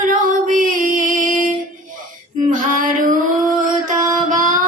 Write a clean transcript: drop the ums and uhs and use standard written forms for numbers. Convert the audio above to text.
রবে ভারত।